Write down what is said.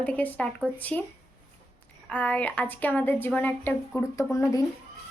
থেকে স্টার্ট করছি। আর আজকে আমাদের জীবনে একটা গুরুত্বপূর্ণ দিন।